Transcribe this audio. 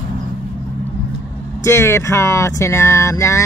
Departing up now.